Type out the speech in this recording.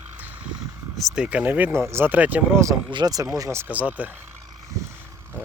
Стика не видно. За третім разом вже це, можна сказати,